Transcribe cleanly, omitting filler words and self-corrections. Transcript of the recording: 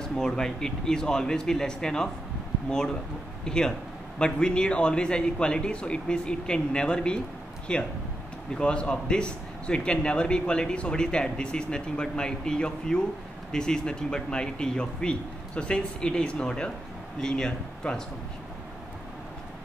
Mod y, it is always be less than of mod here, but we need always an equality, so it means it can never be here because of this. So it can never be equality. So what is that? This is nothing but my T of u, this is nothing but my T of v. So since it is not a linear transformation.